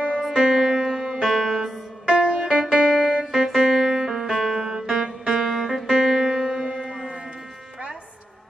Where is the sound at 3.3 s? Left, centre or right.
Centre.